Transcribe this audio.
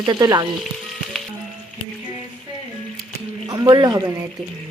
এটা তো লাগে, বললে হবে না এতে।